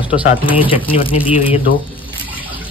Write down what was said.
तो साथ में ये चटनी वटनी दी हुई है दो।